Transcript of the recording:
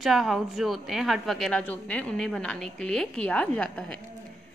House जो होते हैं, हट वगैरह जो होते हैं, उन्हें बनाने के लिए किया जाता है।